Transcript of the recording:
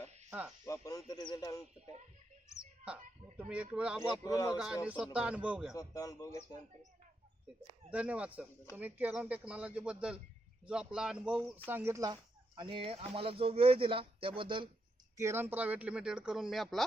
वापरून तर रिझल्ट आल्यानंतर काय. हां, मग तुम्ही एक वेळ वापरून एक वेळ अवश्य बघा आणि स्वतः वापरलं पाहिजे. अनुभव घ्या. स्वतः अनुभव घेतल्यानंतर. ठीक आहे, धन्यवाद सर. तुम्ही केरन टेक्नॉलॉजीबद्दल जो आपला अनुभव सांगितला आणि आम्हाला जो वेळ दिला त्याबद्दल केरन प्रायव्हेट लिमिटेड करून मी आपला.